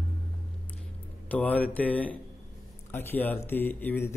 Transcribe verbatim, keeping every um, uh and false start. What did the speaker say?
તો આ રીતે આખી આરતી એવી રીતે.